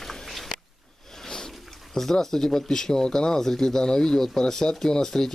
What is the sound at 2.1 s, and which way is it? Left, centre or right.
Speech, centre.